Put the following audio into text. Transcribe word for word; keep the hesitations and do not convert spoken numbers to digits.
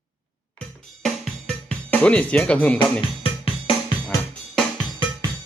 ตัวนี้เสียงกระหึ่มครับนี่ อ่า